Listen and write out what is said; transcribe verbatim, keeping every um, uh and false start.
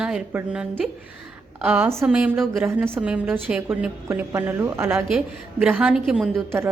ఏర్పడనుంది. ఆ సమయంలో, గ్రహణ సమయంలో చేయకూడని కొన్ని పనులు, అలాగే గ్రహానికి ముందు తర్వాత.